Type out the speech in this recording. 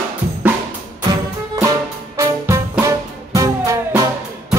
(no speech)